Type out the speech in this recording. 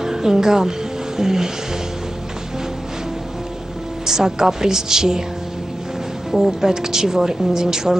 Ինգա, սա կապրիզ չի ու պետք չի, որ ինձ ինչ-որ։